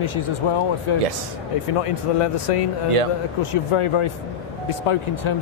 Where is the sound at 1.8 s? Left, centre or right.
Left.